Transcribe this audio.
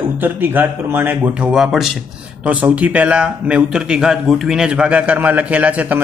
ઉતરતી ઘાત પ્રમાણે ગોઠવવા પડશે. તો સૌથી પહેલાં મેં ઉતરતી ઘાત ગોઠવીને જ ભાગાકારમાં લખેલા છે. તમે.